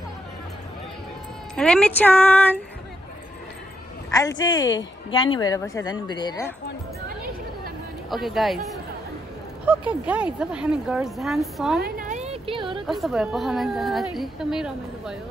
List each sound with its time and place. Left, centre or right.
1.5 s a woman's voice: centre
4.4 s a woman's voice: centre
8.1 s a woman's voice: centre
11.8 s a sound: right
12.8 s a woman's voice: centre